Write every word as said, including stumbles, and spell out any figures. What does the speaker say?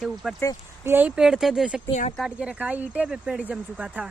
थे ऊपर से। यही पेड़ थे, देख सकते हैं यहाँ काट के रखा है, ईंटे पे पेड़ जम चुका था।